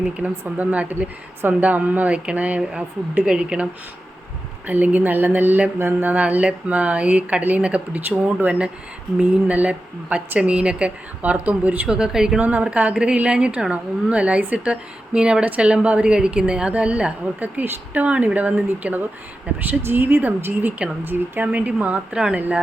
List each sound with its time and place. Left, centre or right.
0.2 s a woman's voice: right
4.6 s a woman's voice: right
11.9 s a woman's voice: centre
12.4 s a woman's voice: right
19.6 s a woman's voice: right; by 22.4 s centre